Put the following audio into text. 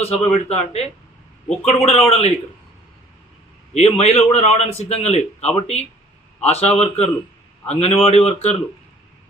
సభ పెడతా అంటే ఒక్కడు కూడా రావడం లేదు ఇక్కడ. ఏ మహిళ కూడా రావడానికి సిద్ధంగా లేదు. కాబట్టి ఆశా వర్కర్లు, అంగన్వాడీ వర్కర్లు,